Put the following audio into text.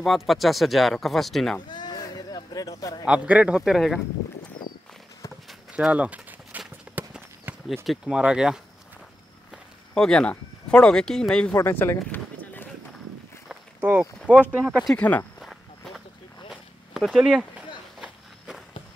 बाद 50,000 का फर्स्ट इनाम। अपग्रेड होते रहेगा। चलो ये किक मारा गया, हो गया ना। फोड़ोगे कि नहीं भी फोड़ने चलेगा? तो पोस्ट यहाँ का ठीक है ना? तो चलिए।